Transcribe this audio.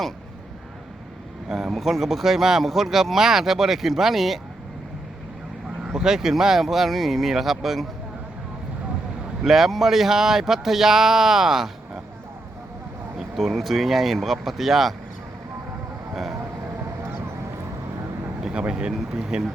บางคนก็บ่เคยมาบางคนก็มาแต่บ่ได้ขึ้นมานี่ บ่เคยขึ้นมาเพราะว่านี่แหละครับเบิ่ง แหลมบาลีฮายพัทยา นี่ตัวหนังสือใหญ่เห็นบ่ครับพัทยา นี่ครับไปเห็นพี่เห็น